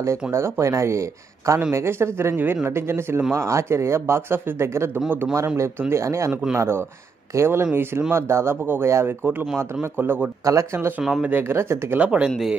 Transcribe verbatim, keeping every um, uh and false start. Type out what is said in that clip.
లేకుండా పోయినాయి. కానీ మెగాస్టార్ చిరంజీవి నటించిన cinema ఆచార్య బాక్సాఫీస్ దగ్గర దుమ్ము దుమారం లేపుతుంది అని అనుకున్నారు. కేవలం ఈ సినిమా దాదాపుగా ఒక యాభై కోట్లు మాత్రమే కొల్లగొట్టి కలెక్షన్ల సునామీ దగ్గర చతికిల పడింది.